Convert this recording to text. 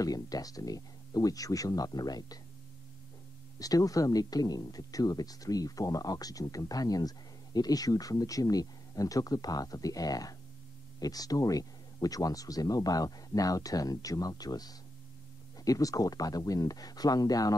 Brilliant destiny, which we shall not narrate. Still firmly clinging to two of its three former oxygen companions, it issued from the chimney and took the path of the air. Its story, which once was immobile, now turned tumultuous. It was caught by the wind, flung down.